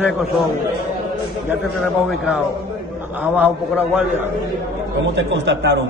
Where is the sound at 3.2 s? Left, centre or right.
Centre.